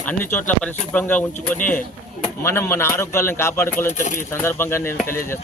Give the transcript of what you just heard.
అన్ని చోట్ల పరిశుభ్రంగా ఉంచుకొని మనం మన ఆరోగ్యాలను కాపాడుకోవాలని చెప్పి ఈ సందర్భంగా నేను తెలియజేస్తాను.